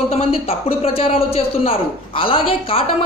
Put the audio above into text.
కొంతమంది తప్పుడు ప్రచారాలు చేస్తున్నారు. అలాగే కాటమ.